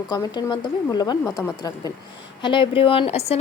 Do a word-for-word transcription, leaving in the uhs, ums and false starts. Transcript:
কমেন্টের মাধ্যমে মূল্যবান মতামত রাখবেন। হ্যালো এভরিওয়ান, আসসালামু।